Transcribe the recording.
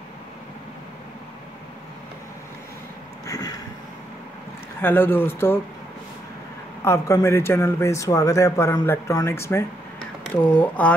Hello दोस्तों, आपका मेरे चैनल पे स्वागत है परम इलेक्ट्रॉनिक्स में। तो आज।